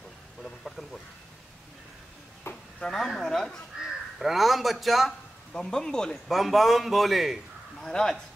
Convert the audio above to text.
बोला, बोल, पटकन बोल. प्रणाम महाराज. प्रणाम बच्चा. बम बम बोले. बम बम भोले. महाराज.